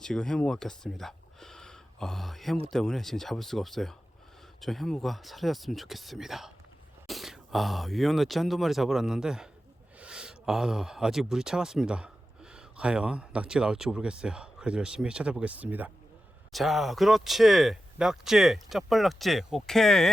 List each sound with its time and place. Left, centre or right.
0.0 s speech: centre